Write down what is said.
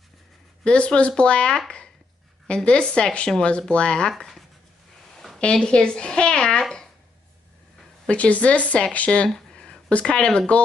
This was black, and this section was black. And his hat, which is this section, was kind of a